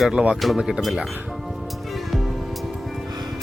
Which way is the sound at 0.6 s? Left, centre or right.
Centre.